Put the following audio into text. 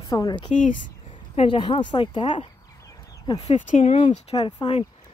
Phone or keys. Imagine a house like that. Now 15 rooms to try to find.